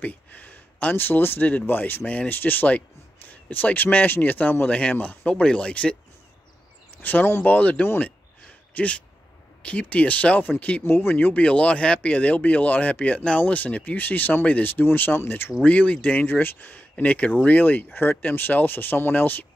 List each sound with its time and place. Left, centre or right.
0.0 s speech: left
7.0 s speech: left
8.7 s speech: left
10.8 s speech: left
11.1 s speech: left
15.6 s speech: left
16.3 s speech: left